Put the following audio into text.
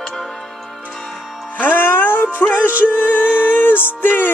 How precious did